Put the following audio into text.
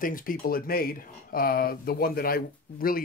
Things people had made. The one that I really